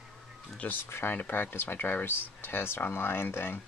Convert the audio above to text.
I'm just trying to practice my driver's test online thing.